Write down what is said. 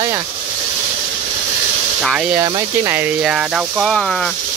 Nha. Tại mấy chiếc này thì đâu có.